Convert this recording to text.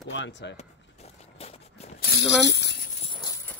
Guanca. Sådan.